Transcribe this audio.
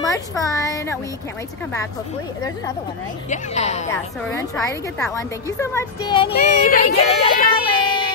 Much fun. We can't wait to come back. Hopefully, there's another one, right? Yeah. Yeah, so we're gonna try to get that one. Thank you so much, Danny. Thank you, Danny.